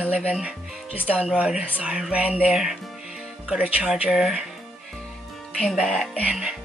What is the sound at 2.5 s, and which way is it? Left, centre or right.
Speech, centre.